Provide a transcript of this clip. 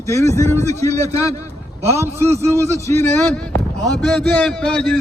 Denizlerimizi kirleten, bağımsızlığımızı çiğneyen ABD emperyalizmi.